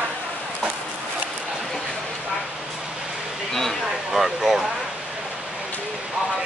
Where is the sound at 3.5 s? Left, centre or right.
Centre.